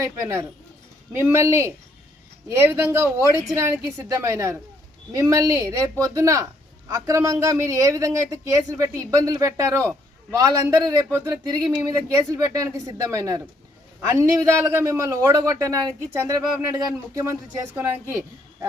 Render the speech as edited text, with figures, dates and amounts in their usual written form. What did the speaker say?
అయిపోయినారు. మిమ్మల్ని ఏ విధంగా ఓడించడానికి సిద్ధమైనారు. మిమ్మల్ని రేపు పొద్దున అక్రమంగా మీరు ఏ విధంగా అయితే కేసులు పెట్టి ఇబ్బందులు పెట్టారో వాళ్ళందరూ రేపు పొద్దున తిరిగి మీ మీద కేసులు పెట్టడానికి సిద్ధమైనారు. అన్ని విధాలుగా మిమ్మల్ని ఓడగొట్టడానికి, చంద్రబాబు నాయుడు గారిని ముఖ్యమంత్రి చేసుకోవడానికి.